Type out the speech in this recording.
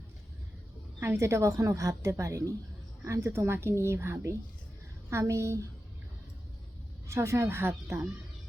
আমি তো এটা কখনো ভাবতে পারিনি। আমি তো তোমাকে নিয়ে ভাবি। আমি সবসময় ভাবতাম।